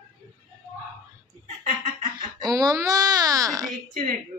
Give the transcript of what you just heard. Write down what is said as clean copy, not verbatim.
ও মাম্মা। দেখছে দেখো।